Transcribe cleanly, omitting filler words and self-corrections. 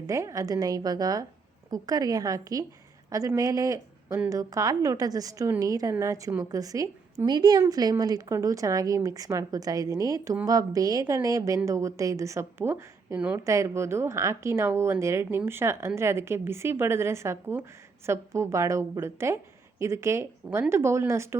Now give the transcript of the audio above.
ಅದನ್ನು ಇವಾಗ ಕುಕ್ಕರ್ಗೆ ಹಾಕಿ ಅದ್ರ ಮೇಲೆ ಒಂದು ಕಾಲು ಲೋಟದಷ್ಟು ನೀರನ್ನು ಚಿಮುಕಿಸಿ ಮೀಡಿಯಮ್ ಫ್ಲೇಮಲ್ಲಿ ಇಟ್ಕೊಂಡು ಚೆನ್ನಾಗಿ ಮಿಕ್ಸ್ ಮಾಡ್ಕೋತಾ ಇದ್ದೀನಿ. ತುಂಬ ಬೇಗನೆ ಬೆಂದೋಗುತ್ತೆ ಇದು ಸೊಪ್ಪು. ನೀವು ನೋಡ್ತಾ ಇರ್ಬೋದು. ಹಾಕಿ ನಾವು ಒಂದೆರಡು ನಿಮಿಷ ಅಂದರೆ ಅದಕ್ಕೆ ಬಿಸಿ ಬಡಿದ್ರೆ ಸಾಕು, ಸೊಪ್ಪು ಬಾಡೋಗ್ಬಿಡುತ್ತೆ. ಇದಕ್ಕೆ ಒಂದು ಬೌಲ್ನಷ್ಟು.